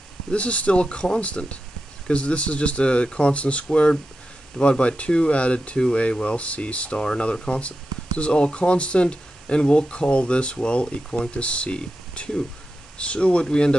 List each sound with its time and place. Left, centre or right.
0.3 s speech: left